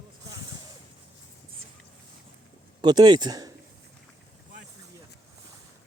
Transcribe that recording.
Котрий це?